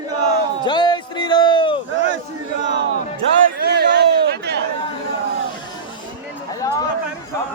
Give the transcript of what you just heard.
Jai Shriram, Jai Shriram, Jai Shriram.